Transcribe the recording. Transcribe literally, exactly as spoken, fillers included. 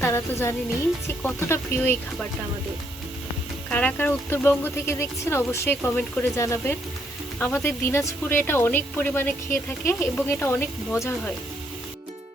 তারা তো জানেনই যে কতটা প্রিয় এই খাবারটা আমাদের। কারা কারা উত্তরবঙ্গ থেকে দেখছেন অবশ্যই কমেন্ট করে জানাবেন। আমাদের দিনাজপুরে এটা অনেক পরিমাণে খেয়ে থাকে এবং এটা অনেক মজা হয়।